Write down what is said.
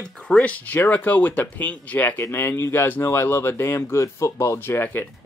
Chris Jericho with the pink jacket, man. You guys know I love a damn good football jacket.